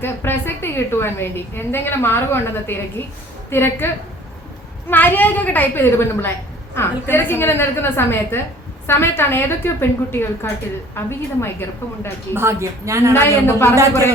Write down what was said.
പ്രസക്തി കിട്ടുവാൻ വേണ്ടി എന്തെങ്കിലും മാർഗം ഉണ്ടെന്ന് തിരക്ക് മര്യാദക്കൊക്കെ ടൈപ്പ് ചെയ്തിട്ട് പെണ്ണുമ്പിള്ളേ. തിരക്കിങ്ങനെ നിൽക്കുന്ന സമയത്താണ് ഏതൊക്കെയോ പെൺകുട്ടികൾ കാട്ടിൽ അവിഹിതമായി ഗർഭമുണ്ടാക്കി ഭാഗ്യം ഞാൻ ഉണ്ടായി എന്ന് പറഞ്ഞ കുറെ.